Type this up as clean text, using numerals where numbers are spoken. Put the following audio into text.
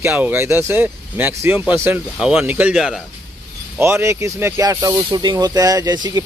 क्या होगा, इधर से मैक्सिमम परसेंट हवा निकल जा रहा है। और एक इसमें क्या ट्रबल शूटिंग होता है, जैसे कि